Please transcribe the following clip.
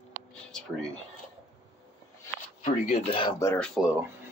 It's pretty good to have better flow.